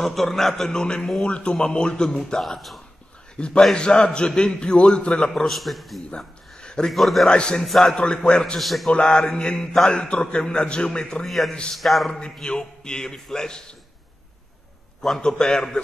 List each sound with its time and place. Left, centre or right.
0.0 s speech: centre
3.3 s a man's voice: centre
5.6 s a man's voice: centre
6.0 s a sound: centre
6.9 s a man's voice: centre
7.2 s speech: centre
8.5 s a man's voice: centre
8.9 s speech: centre
11.2 s a man's voice: centre
12.4 s speech: centre
15.0 s speech: centre